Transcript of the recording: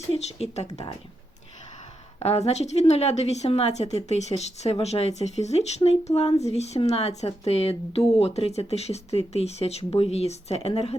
І так далі. Значить, від 0 до 18 тисяч це вважається фізичний план, з 18 до 36 тисяч бовіс – це енергетичний.